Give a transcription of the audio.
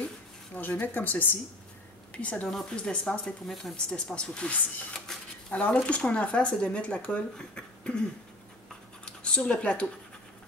Alors, je vais mettre comme ceci. Puis, ça donnera plus d'espace, peut-être pour mettre un petit espace photo ici. Alors là, tout ce qu'on a à faire, c'est de mettre la colle sur le plateau.